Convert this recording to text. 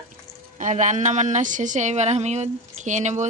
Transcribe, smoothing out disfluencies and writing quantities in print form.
আর রান্না বান্নার শেষে এবার আমিও খেয়ে নেব।